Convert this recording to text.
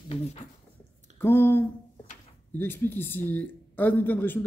Donc, quand il explique ici, Az nitan reshut.